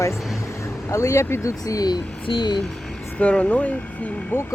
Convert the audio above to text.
Але я піду цією стороною, цим боком.